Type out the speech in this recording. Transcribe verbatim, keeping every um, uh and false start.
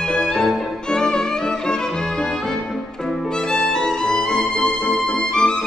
(no speech)